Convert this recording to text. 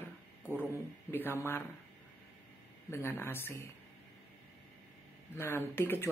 Kurung di kamar dengan AC. Nanti kecuali.